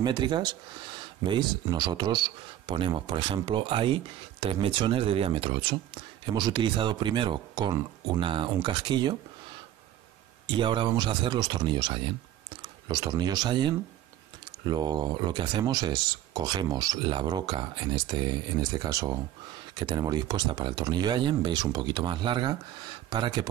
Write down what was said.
Simétricas, ¿veis? Nosotros ponemos, por ejemplo, ahí tres mechones de diámetro 8. Hemos utilizado primero con un casquillo y ahora vamos a hacer los tornillos Allen. Los tornillos Allen, lo que hacemos es cogemos la broca, en este caso que tenemos dispuesta para el tornillo Allen, veis, un poquito más larga, para que